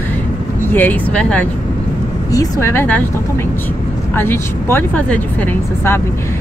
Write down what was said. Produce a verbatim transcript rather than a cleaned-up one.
E é isso verdade. Isso é verdade totalmente. A gente pode fazer a diferença, sabe?